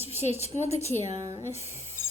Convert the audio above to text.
Hiçbir şey çıkmadı ki ya. Üf.